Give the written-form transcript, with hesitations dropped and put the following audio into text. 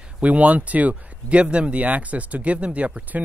We want to give them the access, to give them the opportunity.